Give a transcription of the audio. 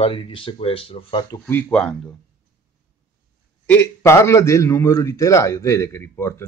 Di dissequestro fatto qui quando? E parla del numero di telaio, vede che riporta il